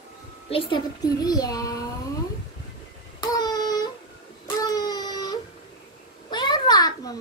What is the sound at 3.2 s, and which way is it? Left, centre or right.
Child singing, centre.